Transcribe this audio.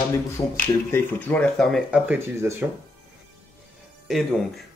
Les bouchons parce que les bouteilles, il faut toujours les refermer après utilisation. Et donc,